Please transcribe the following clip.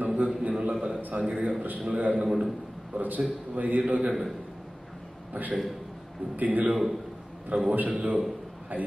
നമുക്ക് ഇങ്ങനെയുള്ള പല സാങ്കേതിക പ്രശ്നങ്ങൾ കാരണം കൊണ്ടും കുറച്ച് വൈകിട്ടൊക്കെ ഉണ്ട്. പക്ഷെ ബുക്കിങ്ങിലോ പ്രൊമോഷനിലോ ഹൈ.